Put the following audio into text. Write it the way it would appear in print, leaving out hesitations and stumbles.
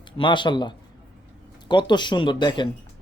মাশাল্লাহ, কত সুন্দর দেখেন।